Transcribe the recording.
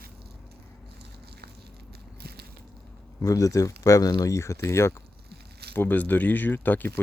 Ви будете впевнено їхати як по бездоріжжю, так і по